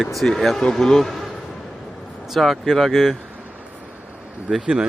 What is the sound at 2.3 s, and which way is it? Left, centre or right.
Speech, centre.